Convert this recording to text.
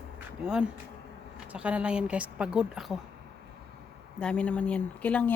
Yun. Saka na lang yan, guys. Pagod ako. Dami naman yan. Okay lang yan.